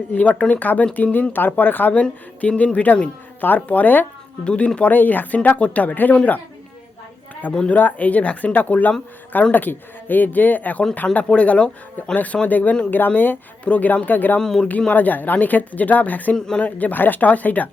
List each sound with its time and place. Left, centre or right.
0.1 s speech: left
1.9 s speech: left
4.4 s speech: left
7.7 s speech: left
14.3 s speech: centre
14.8 s speech: left
16.3 s speech: centre
16.6 s speech: left